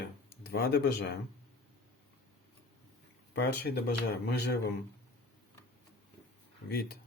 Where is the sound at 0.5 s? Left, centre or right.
Left.